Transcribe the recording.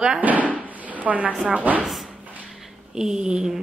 Con las aguas. Y